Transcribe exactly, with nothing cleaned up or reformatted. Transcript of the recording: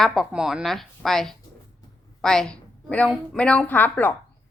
ปอกหมอนนะ ไป ไป ไม่ต้องไม่ต้องพับหรอก